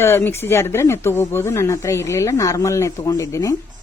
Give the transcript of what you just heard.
Mixie jar ಇದ್ರೆ ನೀವು ತಗೋಬಹುದು, ನನ್ನ ಹತ್ರ ಇರಲಿಲ್ಲ, ನಾರ್ಮಲ್ನೇ ತಗೊಂಡಿದ್ದೀನಿ.